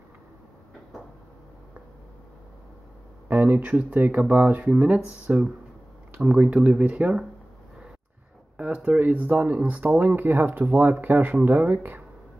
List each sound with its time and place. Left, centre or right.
3.3 s speech: right
8.5 s speech: centre